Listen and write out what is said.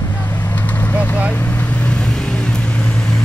Uważaj.